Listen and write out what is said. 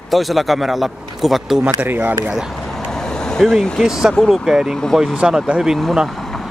Toisella kameralla kuvattua materiaalia ja hyvin kissa kulkee, niin kuin voisi sanoa, että hyvin muna.